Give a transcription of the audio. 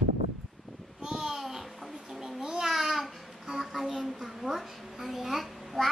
Nih, aku bikin inian. Kalau kalian tahu, kalian.